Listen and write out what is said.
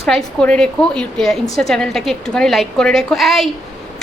Subscribe করে রেখো, Insta চ্যানেলটাকে একটুখানি লাইক করে রেখো। এই।